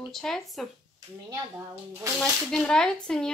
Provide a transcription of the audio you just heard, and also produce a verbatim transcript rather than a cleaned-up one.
Получается? У меня, да, у него. Тома, тебе нравится, нет?